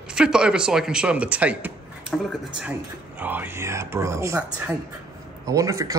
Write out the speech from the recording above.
Flip it over so I can show them the tape. Have a look at the tape. Oh yeah, bro. Look at all that tape. I wonder if it